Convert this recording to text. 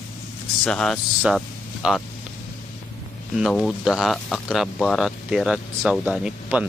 6, 7, 8, 9, 10, 11, 12, 13, 14 आणि 15.